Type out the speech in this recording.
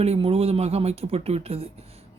முழுவதுமாக அமைக்கப்பட்டுவிட்டது.